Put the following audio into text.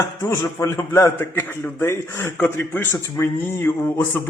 Дуже полюбляю таких людей, котрі пишуть мені у особистому.